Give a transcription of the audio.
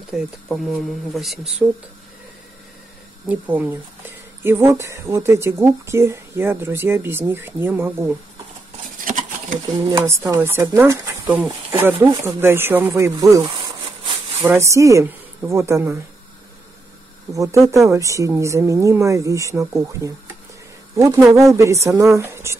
Это, по-моему, 800. Не помню. И вот эти губки, я, друзья, без них не могу. Вот у меня осталась одна в том году, когда еще Amway был в России. Вот она. Вот это вообще незаменимая вещь на кухне. Вот на Wildberries она.